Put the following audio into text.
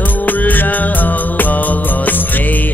Lord, stay.